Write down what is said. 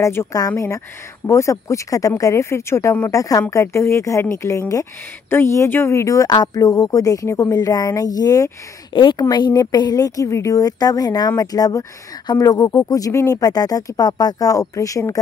जो काम है ना वो सब कुछ ख़त्म करें, फिर छोटा मोटा काम करते हुए घर निकलेंगे। तो ये जो वीडियो आप लोगों को देखने को मिल रहा है ना, ये एक महीने पहले की वीडियो है। तब है ना मतलब हम लोगों को कुछ भी नहीं पता था कि पापा का ऑपरेशन।